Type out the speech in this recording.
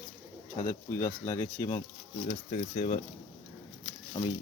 ছাদের পুঁই গাছ লাগিয়েছি এবং পুঁই গাছ থেকে সে এবার আমি।